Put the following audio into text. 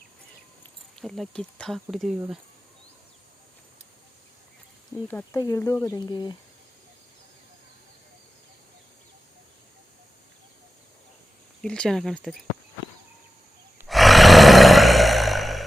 ಎಲ್ಲ ಕಿತ್ತು ಹಾಕ್ಬಿಟ್ಟಿದ್ದೀವಿ ಇವಾಗ. ಈಗ ಅತ್ತಾಗ ಇಳ್ದು ಹೋಗೋದು ಹೆಂಗೆ? ಇಲ್ಲಿ ಚೆನ್ನಾಗಿ ಕಾಣಿಸ್ತದೆ.